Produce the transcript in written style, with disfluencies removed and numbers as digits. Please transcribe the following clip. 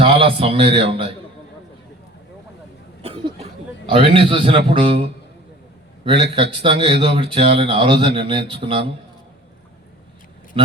చాలా some area ఉన్నాయి. అవన్నీ చూసినప్పుడు వీళ్ళకి ఖచ్చితంగా ఏదో ఒకటి చేయాలని ఆ రోజే నిర్ణయించుకున్నాను.